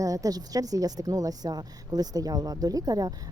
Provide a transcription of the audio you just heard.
Теж в черзі я стикнулася, коли стояла до лікаря.